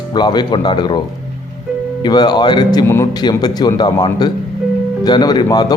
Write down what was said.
விழாவை கொண்டாடுகிறோம். இவர் 1381ஆம் ஆண்டு ஜனவரி மாதம்.